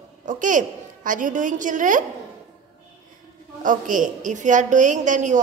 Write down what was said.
Okay, are you doing, children? Okay, if you are doing, then you